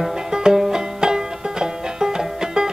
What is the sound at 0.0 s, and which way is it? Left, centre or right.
Music, centre.